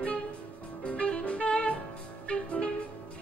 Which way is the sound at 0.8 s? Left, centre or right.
Left.